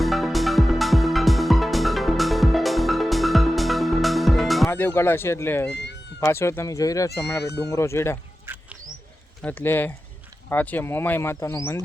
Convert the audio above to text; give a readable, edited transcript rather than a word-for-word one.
મહાદેવ કળા છે એટલે પાછળ તમે જોઈ રહ્યા છો હમણાં આપણે ડુંગરો ચડ્યા, એટલે આ છે મોમાઈ માતાનું મંદિર.